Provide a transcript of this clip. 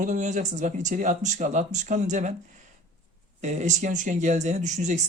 Orada uyanacaksınız. Bakın içeriye 60 kaldı. 60 kalınca hemen eşkenar üçgen geleceğini düşüneceksiniz.